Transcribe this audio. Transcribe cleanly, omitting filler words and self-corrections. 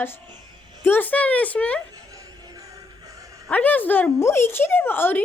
Göster resmini. Arkadaşlar, bu iki de bir arıyor.